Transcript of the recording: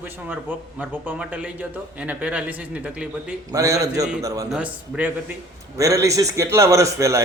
પછી મારા પપ્પા માટે લઈ ગયો હતો, એને પેરાલિસિસની તકલીફ હતી. મારે યાર જ જો તું તાર વાંધો. નસ બ્રેક હતી. પેરાલિસિસ કેટલા વર્ષ પહેલા?